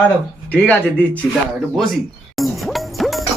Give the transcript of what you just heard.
দাও। ঠিক আছে, দিচ্ছি, দাঁড়াও একটু বসি।